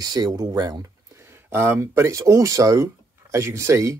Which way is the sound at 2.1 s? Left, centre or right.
Right.